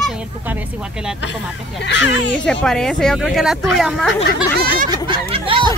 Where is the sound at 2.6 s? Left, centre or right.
Centre.